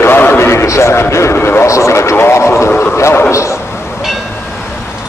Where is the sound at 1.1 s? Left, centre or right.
Left.